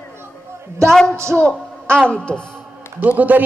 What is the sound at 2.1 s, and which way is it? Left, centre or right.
Speech, centre.